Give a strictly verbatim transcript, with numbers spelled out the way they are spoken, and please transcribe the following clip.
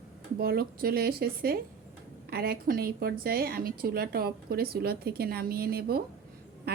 বলক চলে এসেছে। আর এখন এই পর্যায়ে আমি চুলাটা অফ করে চুলা থেকে নামিয়ে নেব।